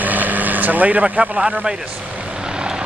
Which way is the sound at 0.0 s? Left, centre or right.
Right.